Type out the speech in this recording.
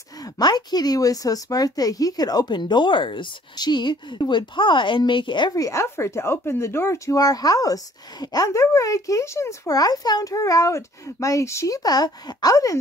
My kitty was so smart that he could open doors. She would paw and make every effort to open the door to our house. And there were occasions where I found her out, my Shiba, out in